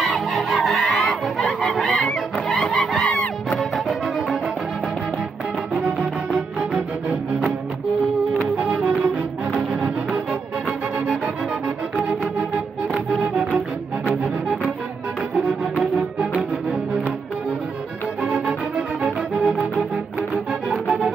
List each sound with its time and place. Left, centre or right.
0.0 s a sound: centre
2.3 s goose: left
3.4 s music: centre
5.8 s music: centre
8.5 s music: centre
12.0 s organ: right
13.2 s music: centre
19.0 s music: centre